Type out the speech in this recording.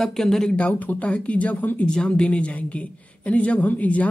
सबके अंदर एक डाउट होता है कि जब हम एग्जाम देने जाएंगे, यानी जब हम एग्जाम